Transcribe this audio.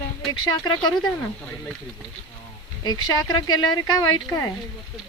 111 करू द्या ना. 111 केल्यावर काय वाईट काय?